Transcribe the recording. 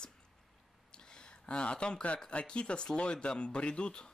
О том, как Акита с Ллойдом бредут.